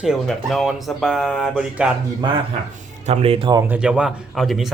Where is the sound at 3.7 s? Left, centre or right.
Centre.